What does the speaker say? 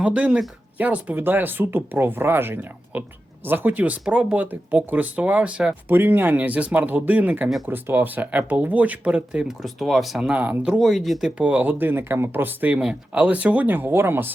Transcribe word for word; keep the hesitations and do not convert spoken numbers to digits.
Годинник, я розповідаю суто про враження. От захотів спробувати, покористувався. В порівнянні зі смарт-годинником я користувався Apple Watch перед тим, користувався на Android, типу годинниками простими. Але сьогодні говоримо.